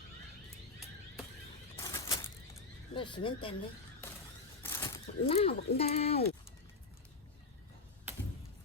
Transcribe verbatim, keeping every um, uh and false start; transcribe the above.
เลือดមែនតើនេះ บักนาวบักนาว។